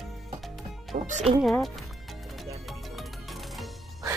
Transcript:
Oops, ingat.